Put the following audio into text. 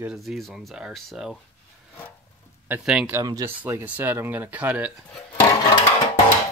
Good as these ones are, so I think I'm just, like I said, I'm gonna cut it.